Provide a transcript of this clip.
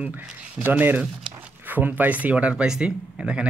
জনের ফোন পাইছি, অর্ডার পাইছি। দেখেন।